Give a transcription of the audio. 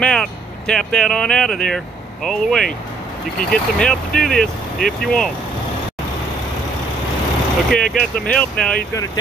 Out, tap that on out of there all the way. You can get some help to do this if you want. Okay, I got some help now. He's going to